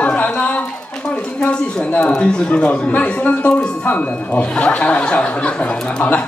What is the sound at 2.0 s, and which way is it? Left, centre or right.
A man's voice, centre.